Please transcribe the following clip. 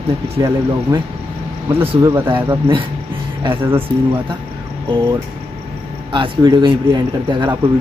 अपने पिछले वाले ब्लॉग में, मतलब सुबह बताया था अपने, ऐसा ऐसा सीन हुआ था। और आज की वीडियो को यहीं पर एंड करते हैं। अगर आपको।